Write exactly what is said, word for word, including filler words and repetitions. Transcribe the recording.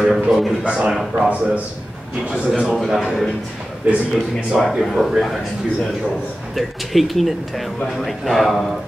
Going through the sign-up process. Each is its own method. Basically, select the appropriate execute control. They're taking it down right now. Uh,